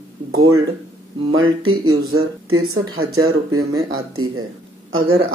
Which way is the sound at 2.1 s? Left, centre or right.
Right.